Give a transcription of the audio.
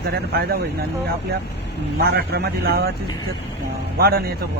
शेतकऱ्यांना फायदा होईल आणि आपल्या महाराष्ट्रामध्ये लावाची वाढण याचं.